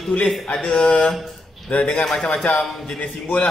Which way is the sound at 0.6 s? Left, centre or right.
Left.